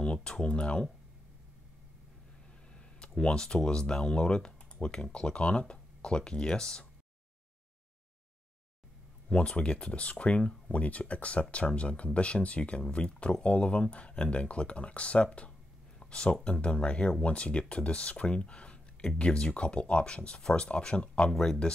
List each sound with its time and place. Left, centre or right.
0.0 s speech: centre
2.7 s speech: centre
9.3 s speech: left
16.0 s a sound: centre
16.4 s speech: left